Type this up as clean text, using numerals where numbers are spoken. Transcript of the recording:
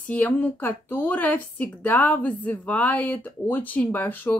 Тему, которая всегда вызывает очень большое